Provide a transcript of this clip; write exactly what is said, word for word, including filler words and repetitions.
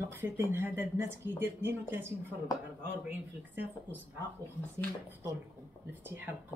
القفيطين هذا البنات كيدير اثنين وثلاثين في الربع، أربعة وأربعين في الكتاف، وسبعة وخمسين في طولكم. الفتيحه.